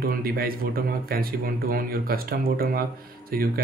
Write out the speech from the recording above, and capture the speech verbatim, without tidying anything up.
On device watermark, fancy want to own your custom watermark, so you can.